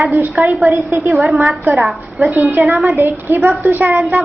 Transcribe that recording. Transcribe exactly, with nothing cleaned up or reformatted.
दुष्काळी परिस्थितीवर मात करा व सिंचनामध्ये ठिबक तुषारांचा.